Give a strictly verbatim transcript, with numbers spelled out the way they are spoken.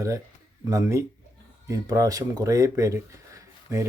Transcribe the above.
നന്ദി. ഈ പ്രാവശ്യം കുറേ പേര് നേരിട്ട്.